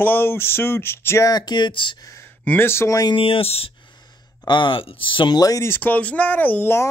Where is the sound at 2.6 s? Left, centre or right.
Left.